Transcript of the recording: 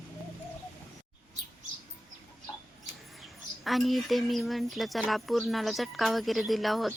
आणि इथे मी म्हटलं चला पूर्णाला चटका वगैरे दिला होता.